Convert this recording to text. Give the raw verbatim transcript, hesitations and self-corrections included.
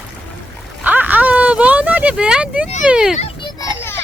Aa, Banu Ali beğendin mi?